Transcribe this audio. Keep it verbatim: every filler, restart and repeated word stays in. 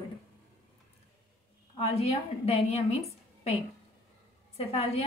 Algia dynia means pain. Cephalgia.